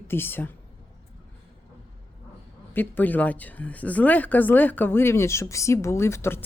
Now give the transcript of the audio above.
Пройтися. Підпилять. Злегка-злегка вирівнять, щоб всі були в торці.